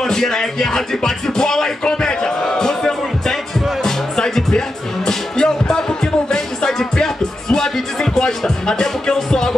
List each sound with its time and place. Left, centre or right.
0.0 s speech: centre
1.9 s music: centre